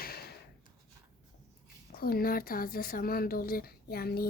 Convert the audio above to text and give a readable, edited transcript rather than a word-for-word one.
Koyunlar taze saman dolu yemli.